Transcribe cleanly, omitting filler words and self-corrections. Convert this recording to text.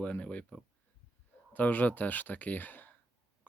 Не випив. Та вже теж такий.